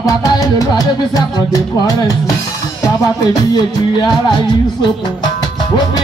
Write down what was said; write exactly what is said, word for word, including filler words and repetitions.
Bàbá Táyé lòlú Adébísí Àkàndé kọ́rẹ́ǹsì. Bàbá tèmi yéjú ara yìí sókun. Omi.